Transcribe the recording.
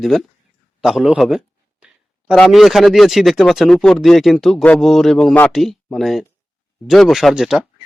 দিবেন, তাহলেও হবে। আর আমি এখানে দিয়েছি, দেখতে পাচ্ছেন উপর দিয়ে কিন্তু গোবর এবং মাটি, মানে জৈব সার যেটা।